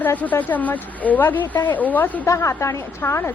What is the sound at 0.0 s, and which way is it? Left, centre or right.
A woman's voice, left.